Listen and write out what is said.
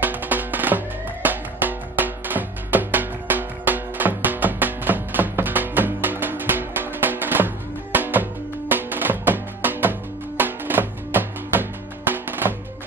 (no speech)